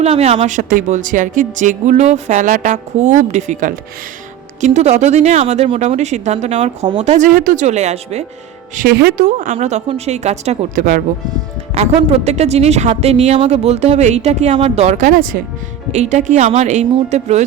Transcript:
আমি আমার সাথেই বলছি আর কি, যেগুলো ফেলাটা খুব ডিফিকাল্ট, কিন্তু ততদিনে আমাদের মোটামুটি সিদ্ধান্ত নেওয়ার ক্ষমতা যেহেতু চলে আসবে, সেহেতু আমরা তখন সেই কাজটা করতে পারবো। এখন প্রত্যেকটা জিনিস হাতে নিয়ে আমাকে বলতে হবে, এইটা কি আমার দরকার আছে, এইটা কি আমার এই মুহূর্তে প্রয়োজন।